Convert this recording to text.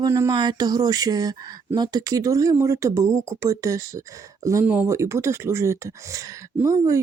Ви не маєте гроші на такі дорогі, можете БУ купити з Lenovo і буде служити. Новий.